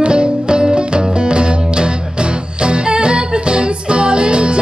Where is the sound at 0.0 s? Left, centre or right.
Right.